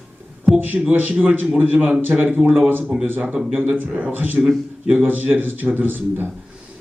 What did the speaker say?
혹시 누가 시비 걸지 모르지만 제가 이렇게 올라와서 보면서 아까 명단 쭉 하시는 걸 여기 와서 이 자리에서 제가 들었습니다.